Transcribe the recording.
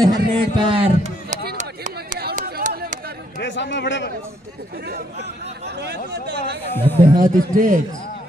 Red पर लंबे हाथ स्ट्रेच।